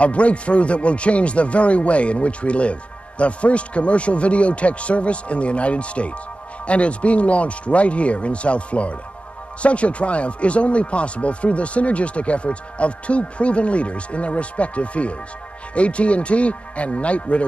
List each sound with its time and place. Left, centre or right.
0.0 s speech: left